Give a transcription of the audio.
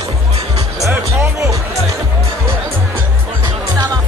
Hey, Porno!